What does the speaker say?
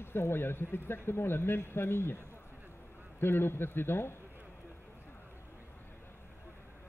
Royal, c'est exactement la même famille que le lot précédent.